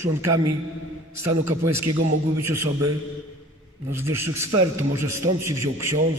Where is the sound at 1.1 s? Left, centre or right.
Right.